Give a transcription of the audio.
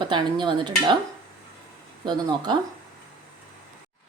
ഇപ്പോൾ തണിഞ്ഞ് വന്നിട്ടുണ്ടാവും. ഇതൊന്ന് നോക്കാം.